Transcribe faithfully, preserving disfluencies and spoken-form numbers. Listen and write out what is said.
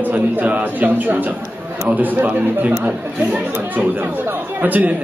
参加金曲奖，然后就是帮天后天王伴奏这样子。那今年。